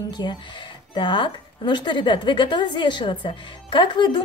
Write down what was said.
Так, ну что, ребят, вы готовы взвешиваться? Как вы думаете?